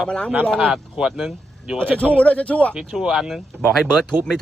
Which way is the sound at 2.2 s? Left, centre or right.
Left.